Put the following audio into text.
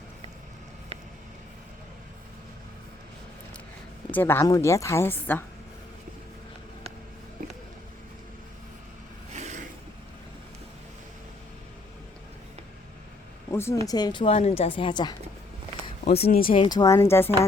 이제 마무리야. 다 했어. 오순이 제일 좋아하는 자세 하자. 오순이 제일 좋아하는 자세.